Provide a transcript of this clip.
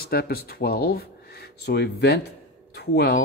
Step is 12. So event 12.